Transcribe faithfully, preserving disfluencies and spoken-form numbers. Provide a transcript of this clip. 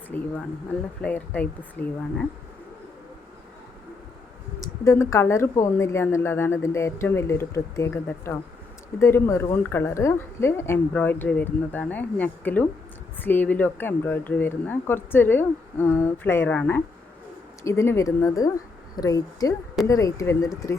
സ്ലീവാണ്, നല്ല flare type സ്ലീവാണ്. ഇതൊന്ന് colour പോകുന്നില്ല എന്നുള്ളതാണ് ഇതിന്റെ ഏറ്റവും വലിയൊരു പ്രത്യേകത കേട്ടോ. ഇതൊരു മെറൂൺ കളറിൽ എംബ്രോയ്ഡറി വരുന്നതാണ്. നെക്കിലും സ്ലീവിലും ഒക്കെ എംബ്രോയ്ഡറി വരുന്ന കുറച്ചൊരു ഫ്ലെയറാണ്. ഇതിന് വരുന്നത് റേറ്റ്, ഇതിന്റെ റേറ്റ് വരുന്നത് ത്രീ.